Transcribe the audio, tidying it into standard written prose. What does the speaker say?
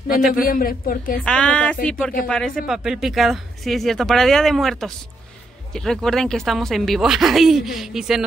De noviembre, porque es Ah, sí, porque parece papel picado. Sí, es cierto, para Día de Muertos. Recuerden que estamos en vivo. Y se nos